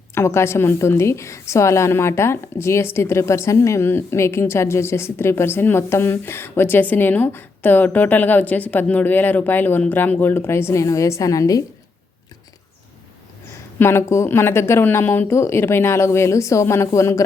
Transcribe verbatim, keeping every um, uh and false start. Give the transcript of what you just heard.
అవకాశం ఉంటుంది. సో అలా అనమాట. GST three percent, మేము మేకింగ్ ఛార్జ్ వచ్చేసి త్రీ పర్సెంట్. మొత్తం వచ్చేసి నేను టోటల్గా వచ్చేసి పదమూడు వేల రూపాయలు one gram gold price నేను వేసానండి. మనకు మన దగ్గర ఉన్న అమౌంట్ ఇరవై నాలుగు వేలు. సో మనకు వన్ గ్రామ్.